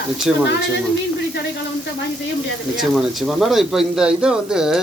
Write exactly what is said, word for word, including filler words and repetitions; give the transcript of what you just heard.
நிச்சயமா, நிச்சயமா. மீன்பிடி தடைக்காலம் வந்துட்டா வாங்கி செய்ய முடியாது இல்லையா? நிச்சயமா நிச்சயமா மேடம். இப்போ இந்த இதை வந்து.